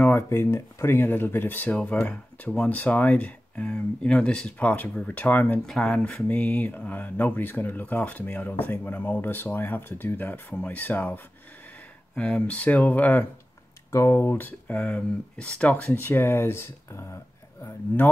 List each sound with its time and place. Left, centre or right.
0.0 s speech: left
5.7 s speech: centre
12.2 s speech: centre
13.9 s speech: left
17.6 s speech: left